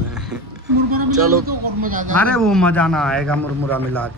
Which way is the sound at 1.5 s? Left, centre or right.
Centre.